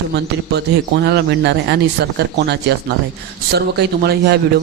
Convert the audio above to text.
मुख्यमंत्रीपद हे कोणाला मिळणार आहे आणि सरकार कोणाचे असणार आहे, सर्व काही तुम्हाला ह्या व्हिडिओ.